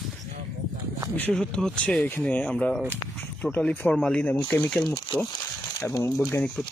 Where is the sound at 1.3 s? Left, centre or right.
Centre.